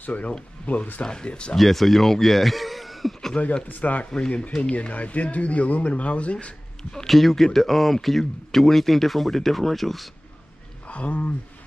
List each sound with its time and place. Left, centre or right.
0.0 s speech: left
1.0 s speech: left
1.6 s speech: centre
3.6 s speech: left
6.3 s speech: centre
7.1 s speech: centre
10.9 s speech: left